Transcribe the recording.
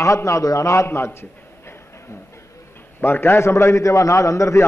અનાહત નાદ હોય, અનાહત નાદ છે. બહાર ક્યાંય સંભળાય નહીં તેવા નાદ અંદરથી.